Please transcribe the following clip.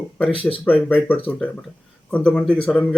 పరీక్ష చేసినప్పుడు అవి బయటపడుతూ ఉంటాయి అన్నమాట. కొంతమందికి సడన్గా.